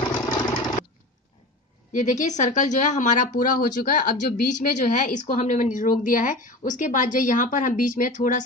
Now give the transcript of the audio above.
ये देखिए सर्कल जो है हमारा पूरा हो चुका है। अब जो बीच में जो है इसको हमने रोक दिया है। उसके बाद जो यहाँ पर हम बीच में थोड़ा।